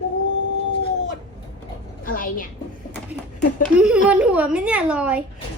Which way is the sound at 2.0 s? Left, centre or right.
Left.